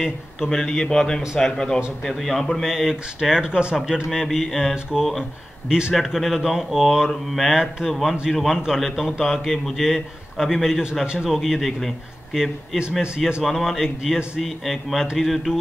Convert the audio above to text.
तो मेरे लिए बाद में मसाइल पैदा हो सकते हैं। तो यहाँ पर मैं एक स्टैट का सब्जेक्ट में भी इसको डीसेलेक्ट करने लगा हूँ और मैथ 101 कर लेता हूँ, ताकि मुझे अभी मेरी जो सिलेक्शन होगी ये देख लें कि इसमें CS 101, एक GSC, एक मैथ 302।